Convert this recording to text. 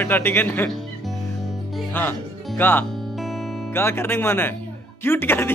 बेटा, ठीक है ना? हाँ, का करने का मन है? क्यूट कर।